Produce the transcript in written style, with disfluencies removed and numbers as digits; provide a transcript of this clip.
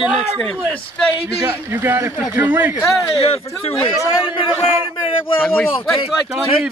Next game. Marvelous, baby. You got it for 2 weeks. Hey, you got it for 2 weeks. Wait a minute, wait a minute. Whoa, whoa, whoa. Wait, Take